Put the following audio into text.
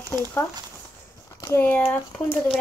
Kiko, che appunto.